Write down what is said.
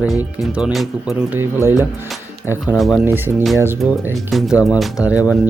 এই কিন্তু অনেক উপরে উঠেই ফেলাইলাম, এখন আবার নিচে নিয়ে আসবো। এই কিন্তু আমার ধারে আবার।